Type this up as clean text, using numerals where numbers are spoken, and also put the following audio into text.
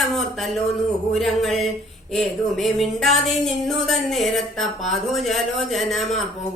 മോർത്തല്ലോ നൂപുരങ്ങൾ. ഏതുമേ മിണ്ടാതെ നിന്നു തന്നേരത്ത പാദോജലോചനമാർ.